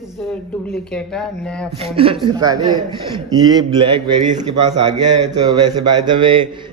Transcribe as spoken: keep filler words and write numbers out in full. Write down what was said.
Duplicate है, नया phone. साले ये ब्लैकबेरी इसके पास आ गया है। तो वैसे by the way.